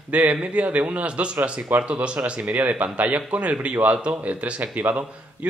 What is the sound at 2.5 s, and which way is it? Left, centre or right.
A man's voice, right.